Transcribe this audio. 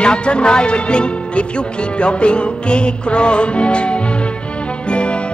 Not an eye will blink if you keep your pinky crooked.